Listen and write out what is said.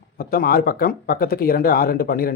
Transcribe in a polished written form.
மொத்தம் 6 பக்கம், பக்கத்துக்கு 2, 6 2 12.